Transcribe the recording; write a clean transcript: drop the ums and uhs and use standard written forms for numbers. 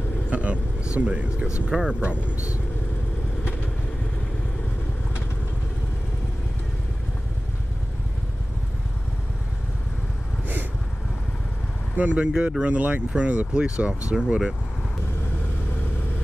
Uh-oh, somebody's got some car problems. Wouldn't have been good to run the light in front of the police officer, would it?